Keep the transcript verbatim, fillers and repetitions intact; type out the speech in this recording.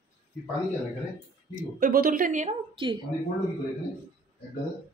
কি পানি কেন এখানে? কি গো? ওই বোতলটা নিয়ে নাও। কি পানি পড়লো কি করে এখানে? এক গাদা।